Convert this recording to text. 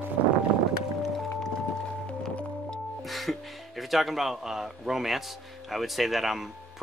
If you're talking about romance, I would say that I'm